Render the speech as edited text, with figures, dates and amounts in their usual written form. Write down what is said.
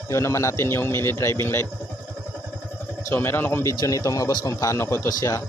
Yun naman natin yung mini driving light. So meron akong video nito mga boss kung paano ko to siya.